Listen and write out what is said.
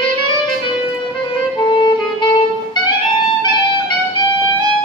(no speech)